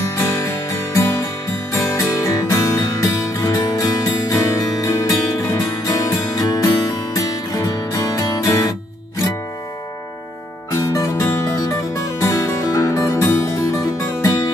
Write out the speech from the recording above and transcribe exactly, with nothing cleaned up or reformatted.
(no speech)